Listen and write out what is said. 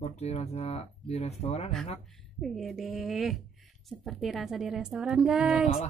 Seperti rasa di restoran, enak. Iya deh, seperti rasa di restoran guys.